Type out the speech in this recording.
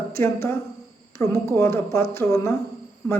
ಅತ್ಯಂತ ಪ್ರಮುಖವಾದ ಪಾತ್ರವನ್ನು.